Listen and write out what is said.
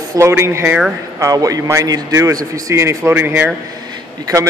Floating hair, what you might need to do is if you see any floating hair, you come